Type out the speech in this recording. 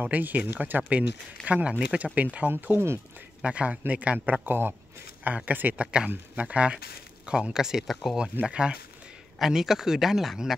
เราได้เห็นก็จะเป็นข้างหลังนี้ก็จะเป็นท้องทุ่งนะคะในการประกอบ เกษตรกรรมนะคะ ของเกษตรกรนะคะ อันนี้ก็คือด้านหลังนะ